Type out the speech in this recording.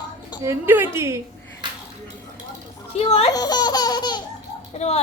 എന്ത് പറ്റി? She wants.